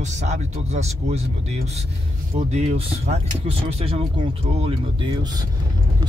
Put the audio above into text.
Sabe todas as coisas, meu Deus. Oh Deus, que o Senhor esteja no controle, meu Deus. Que o